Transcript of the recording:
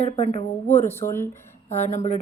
பண்ணுற ஒவ்வொரு சொல் நம்மளுடைய.